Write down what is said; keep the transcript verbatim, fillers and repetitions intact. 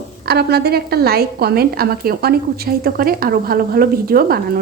আর আপনাদের একটা like, comment আমাকে অনেক উৎসাহিত করে আরও ভালো ভালো ভিডিও বানানোর।